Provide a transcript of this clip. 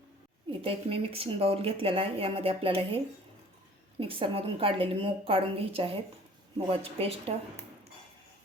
इथे एक मी mixing bowl घेतलेला आहे. यामध्ये आपल्याला हे मिक्सरमधून काढलेले मूग काढून घ्यायचे आहेत, मुगाची पेस्ट.